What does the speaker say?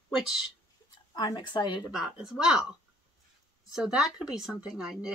Which I'm excited about as well. So that could be something I knit.